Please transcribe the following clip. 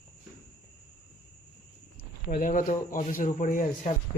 ওই দেখো তো অফিসের উপরে।